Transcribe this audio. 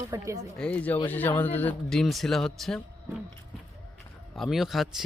এই যে অবশেষে আমাদের ডিম ছিলা হচ্ছে, আমিও খাচ্ছি।